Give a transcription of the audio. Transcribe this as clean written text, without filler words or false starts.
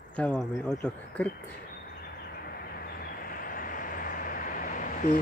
Tamo vam je otok Krk. I